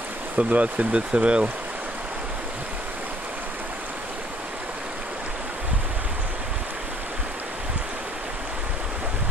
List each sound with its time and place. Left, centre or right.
0.4 s speech: right